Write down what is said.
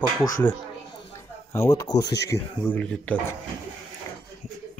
Покушали. А вот косочки выглядят так.